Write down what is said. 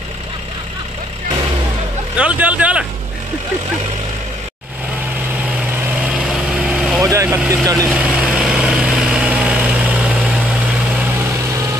चल चल चल। हो जाए 31-40।